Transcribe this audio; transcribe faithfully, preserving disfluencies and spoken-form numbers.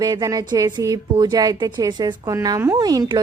నివేదన చేసి పూజ అయితే చేసేసుకున్నాము. ఇంట్లో.